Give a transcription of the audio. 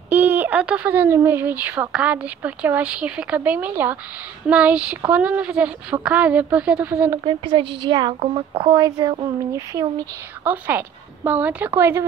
E eu tô fazendo meus vídeos focados porque eu acho que fica bem melhor. Mas quando eu não fizer focado é porque eu tô fazendo algum episódio de alguma coisa, um mini filme ou série. Bom, outra coisa.